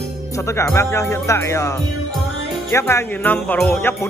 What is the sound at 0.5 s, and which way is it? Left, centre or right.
Jingle bell, centre.